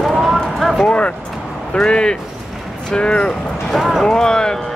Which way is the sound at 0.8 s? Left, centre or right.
Centre.